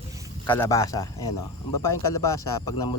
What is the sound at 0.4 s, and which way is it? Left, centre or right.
Speech, centre.